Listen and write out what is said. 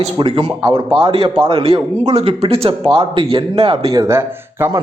பிடிக்கும்? அவர் பாடிய பாடல்களையே உங்களுக்கு பிடிச்ச பாட்டு என்ன அப்படிங்கிறத கமெண்ட்.